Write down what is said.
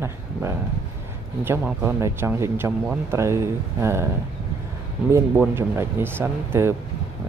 ណាបាទ។ អញ្ចឹងបងប្អូនដែលចង់ចិញ្ចឹមមាន់ត្រូវមាន4ចំណុចនេះសិនទើប។